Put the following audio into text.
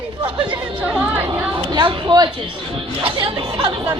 Як хочеш. Я не сяду.